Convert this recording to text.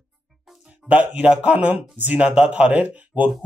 Դա իրականում զինադադար էր, որ։